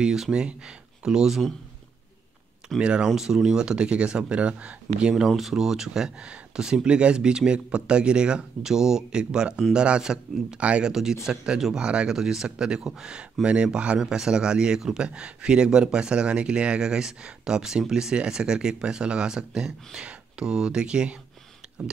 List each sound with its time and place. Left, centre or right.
0.0 s speech: centre
2.8 s speech: centre
5.2 s speech: centre; by 10.9 s right
10.9 s speech: centre